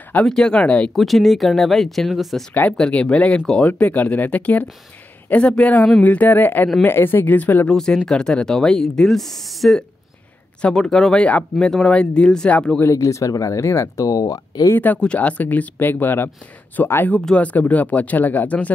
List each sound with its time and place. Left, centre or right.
0.3 s speech: centre
0.9 s speech: centre
2.8 s speech: left
7.6 s speech: centre
10.6 s speech: centre
12.9 s speech: left
14.7 s speech: left
15.0 s speech: left